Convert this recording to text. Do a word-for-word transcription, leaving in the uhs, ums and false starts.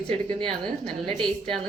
എടുക്കുന്നതാണ്, നല്ല ടേസ്റ്റാണ്.